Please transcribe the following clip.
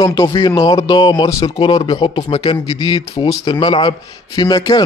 توفيق النهارده مارسيل كولر بيحطه في مكان جديد في وسط الملعب في مكان.